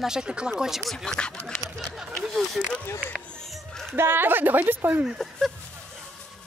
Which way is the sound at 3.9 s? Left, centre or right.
Right.